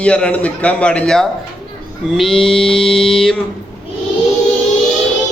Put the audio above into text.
പറഞ്ഞാണ് നിൽക്കാൻ പാടില്ല. മീം.